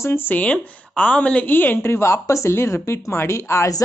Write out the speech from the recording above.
Same. ಆಮೇಲೆ ಈ entry ವಾಪಸ್ ಇಲ್ಲಿ ರಿಪೀಟ್ ಮಾಡಿ ಆಸ್.